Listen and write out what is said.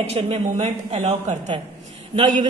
Direction में movement allow करता है। Now you will